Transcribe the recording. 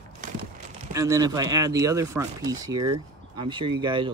And then if I add the other front piece here, I'm sure you guys will